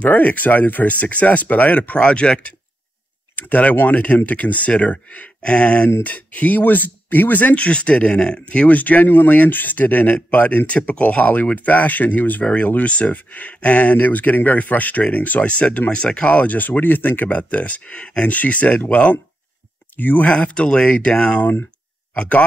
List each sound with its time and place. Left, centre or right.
0.0 s speech: left
3.3 s speech: left
20.2 s speech: left